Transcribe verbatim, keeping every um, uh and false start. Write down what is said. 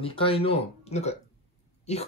にかいの、なんか、衣服。